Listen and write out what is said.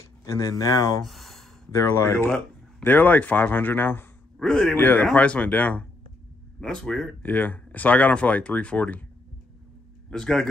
And then now they're like They go up. They're like 500 now. Really? They went down? Yeah, the price went down. That's weird. Yeah. So I got them for like 340. It's got